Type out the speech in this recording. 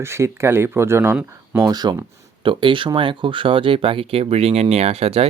শীতকালেই প্রজনন মৌসুম। তো এই সময়ে খুব সহজেই পাখিকে ব্রিডিংয়ে নিয়ে আসা যায়।